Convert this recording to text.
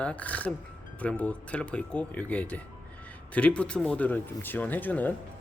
큰 브렘보 캘리퍼 있고, 여기에 이제 드리프트 모드를 좀 지원해주는.